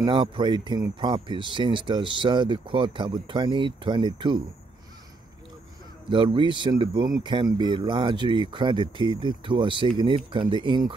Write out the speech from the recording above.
Operating profit since the third quarter of 2022. The recent boom can be largely credited to a significant increase.